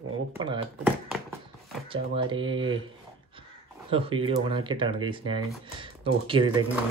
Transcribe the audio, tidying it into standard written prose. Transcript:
Open ആക്കും അച്ചാമാരേ. Video ഓണാക്കിയിട്ടാണ് guys ഞാൻ നോക്കിയത് ഇതെങ്ങനെ.